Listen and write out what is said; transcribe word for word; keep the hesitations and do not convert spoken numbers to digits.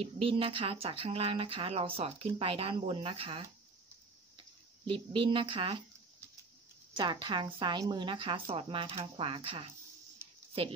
ริบบิ้นนะคะ จากข้างล่างนะคะ เราสอดขึ้นไปด้านบนนะคะ ริบบิ้นนะคะ จากทางซ้ายมือนะคะ สอดมาทางขวาค่ะ เสร็จ